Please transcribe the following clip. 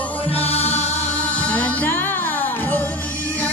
잘한다.